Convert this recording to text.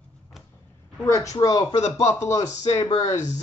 Retro for the Buffalo Sabres,